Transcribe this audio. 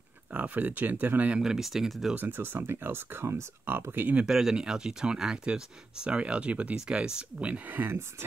For the gym. Definitely, I'm going to be sticking to those until something else comes up. Okay, even better than the LG Tone Actives. Sorry, LG, but these guys win hands